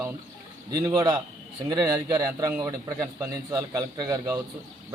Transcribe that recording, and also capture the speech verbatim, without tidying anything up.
ఉంది. దీన్ని కూడా సింగరేణి అధికార యంత్రాంగం కూడా ఇప్పటికైనా స్పందించాలి. కలెక్టర్ గారు కావచ్చు.